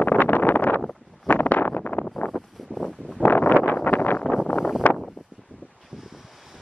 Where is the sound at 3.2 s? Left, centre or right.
Left.